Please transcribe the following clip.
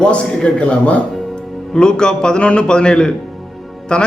வாசிக்க கேட்கலாமா? லூக்கா 11:17.